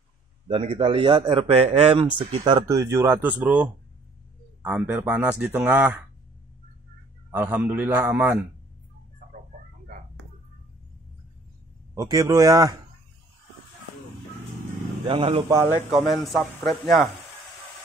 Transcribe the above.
Dan kita lihat RPM sekitar 700 bro. Ampere panas di tengah. Alhamdulillah aman. Oke bro ya. Jangan lupa like, comment, subscribe-nya.